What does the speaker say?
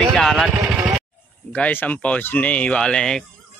क्या हालत। गाइस हम पहुंचने ही वाले हैं।